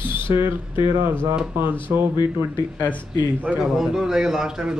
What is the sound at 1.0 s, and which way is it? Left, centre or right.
Speech, right.